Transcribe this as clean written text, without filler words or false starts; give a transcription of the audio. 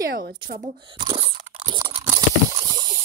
There was trouble.